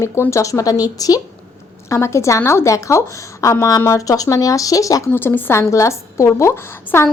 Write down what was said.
কোন চশমাটা নিচ্ছি আমাকে জানাও, দেখাও। আমার চশমা নেওয়া শেষ, এখন হচ্ছে আমি সানগ্লাস পরবো।